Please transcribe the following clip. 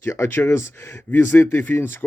А через візити фінського.